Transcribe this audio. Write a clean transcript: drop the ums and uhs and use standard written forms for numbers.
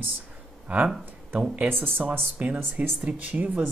Tá? Então, essas são as penas restritivas.